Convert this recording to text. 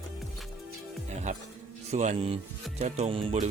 นะครับ ส่วนเจ้าตรงบริ